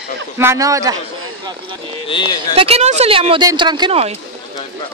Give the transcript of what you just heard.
Ma no, dai. Perché non saliamo dentro anche noi?